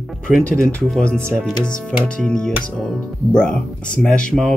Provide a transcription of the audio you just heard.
Printed in 2007, this is 13 years old. Bruh. Smashmouth.